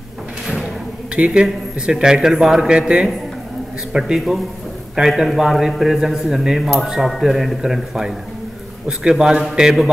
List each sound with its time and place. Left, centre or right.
1.1 s a man's voice: centre
5.0 s a man's voice: centre